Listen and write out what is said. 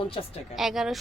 50 টাকা। 11।